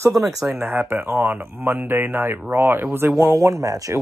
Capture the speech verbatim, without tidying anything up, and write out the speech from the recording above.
Something exciting to happen on Monday Night Raw. It was a one-on-one match. It